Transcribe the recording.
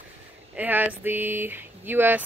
It has the U.S.